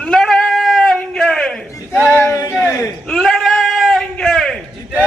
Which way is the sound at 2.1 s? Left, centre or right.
Left.